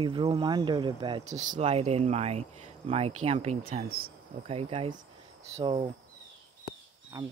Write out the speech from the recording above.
Room under the bed to slide in my camping tents. Okay, guys, so I'm